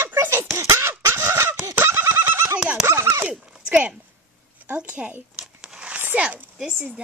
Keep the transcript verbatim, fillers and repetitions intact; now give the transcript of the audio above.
Christmas! I go, go, shoot, scram. Okay. So, this is the